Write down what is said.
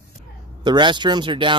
The restrooms are down.